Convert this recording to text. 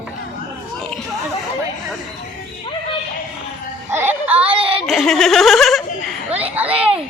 আরে আরে আরে।